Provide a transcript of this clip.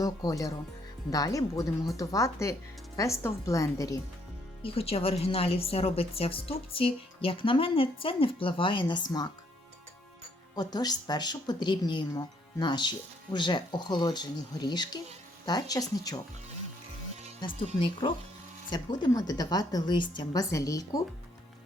Кольору. Далі будемо готувати песто в блендері. І хоча в оригіналі все робиться в ступці, як на мене, це не впливає на смак. Отож, спершу подрібнюємо наші уже охолоджені горішки та часничок. Наступний крок – це будемо додавати листя базиліку.